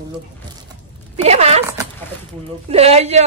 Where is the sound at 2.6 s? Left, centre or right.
Centre.